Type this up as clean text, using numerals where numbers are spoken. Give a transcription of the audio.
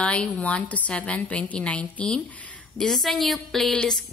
1 to 7, 2019. This is a new playlist.